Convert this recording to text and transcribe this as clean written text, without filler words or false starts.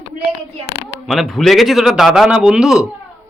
ভুলে গেছি আমি। মানে ভুলে গেছি তো, ওটা দাদা না বন্ধু?